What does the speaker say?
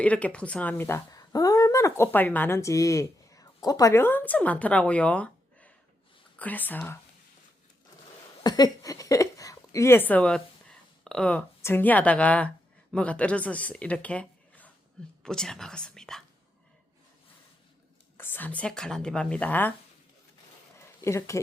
이렇게 풍성합니다. 얼마나 꽃밥이 많은지 꽃밥이 엄청 많더라고요. 그래서 위에서 정리하다가 뭐가 떨어져서 이렇게 뿌지러 먹었습니다. 삼색 칼란디바입니다. 이렇게.